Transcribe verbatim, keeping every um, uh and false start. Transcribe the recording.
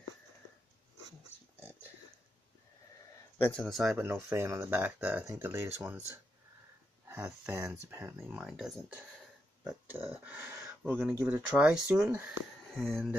Vents on the side, but no fan on the back. That I think the latest ones have fans. Apparently mine doesn't. But uh, we're gonna give it a try soon, and.